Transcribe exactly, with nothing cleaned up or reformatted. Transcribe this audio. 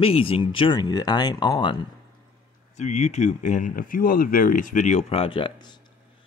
Amazing journey that I am on through YouTube and a few other various video projects.